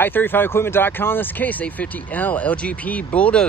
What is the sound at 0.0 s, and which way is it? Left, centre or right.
Speech, centre.